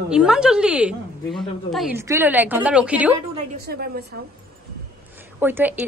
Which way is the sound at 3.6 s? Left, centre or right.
Right.